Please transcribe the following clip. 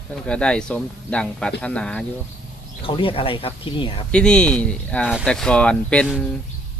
เพิ่นก็ได้สมดังปรารถนาอยู่ เขาเรียกอะไรครับที่นี่ครับ ที่นี่แต่ก่อนเป็น